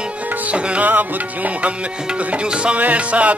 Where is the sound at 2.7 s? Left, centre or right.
Right.